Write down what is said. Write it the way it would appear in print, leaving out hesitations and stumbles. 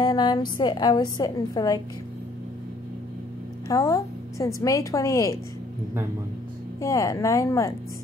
And I was sitting for like, how long? Since May 28th. 9 months. Yeah, 9 months.